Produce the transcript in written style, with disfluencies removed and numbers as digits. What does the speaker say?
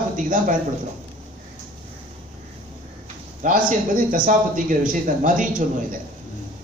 புத்திக்கு தான் பயன்படுத்துகிறோம். ராசி என்பது தசாபுத்திங்கிற விஷயத்தை மதின்னு சொல்லுவோம் இதை.